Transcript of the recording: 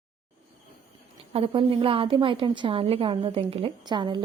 അതുപോലെ നിങ്ങൾ ആദ്യമായിട്ടാണ് ചാനൽ കാണുന്നതെങ്കിൽ ചാനലിൽ